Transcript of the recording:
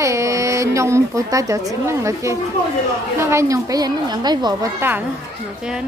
Nhông bố ta cho chính năng là cái nó cái nhông bây giờ nó nhận cái vỏ bố ta nó.